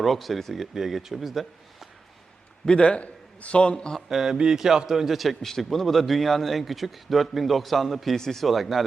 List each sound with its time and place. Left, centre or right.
0.0 s a man's voice: centre
2.6 s a man's voice: left
3.9 s a man's voice: centre